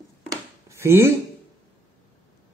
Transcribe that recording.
في.